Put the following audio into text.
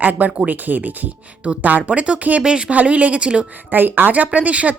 একবার করে খেয়ে দেখি। তো তারপরে তো খেয়ে বেশ ভালোই লেগেছিল, তাই আজ আপনাদের সাথে।